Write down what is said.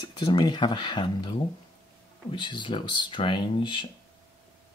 It doesn't really have a handle, which is a little strange.